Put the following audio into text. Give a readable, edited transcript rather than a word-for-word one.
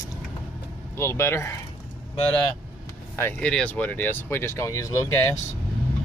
A little better, but hey, it is what it is. We just gonna use a little gas.